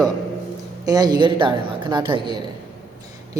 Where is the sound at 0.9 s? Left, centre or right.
Centre.